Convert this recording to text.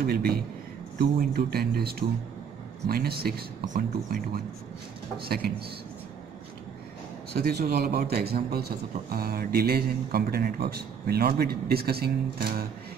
Will be 2 into 10 raised to minus 6 upon 2.1 seconds. So this was all about the examples of the delays in computer networks. We'll not be discussing the